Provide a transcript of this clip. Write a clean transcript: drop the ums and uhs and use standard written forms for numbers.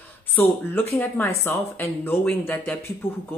So looking at myself and knowing that there are people who go